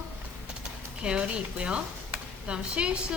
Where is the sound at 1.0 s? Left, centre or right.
Centre.